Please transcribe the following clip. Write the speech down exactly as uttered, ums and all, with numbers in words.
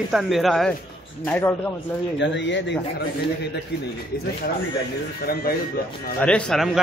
इतना अंधेरा है। नाइट आउट का मतलब यही है। ये देखिए शर्म कहीं कहीं तक की नहीं है, इसमें शर्म नहीं करनी, शर्म करी तो। अरे शर्म।